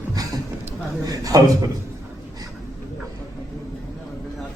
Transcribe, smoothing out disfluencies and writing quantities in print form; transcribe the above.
ಹೌದು.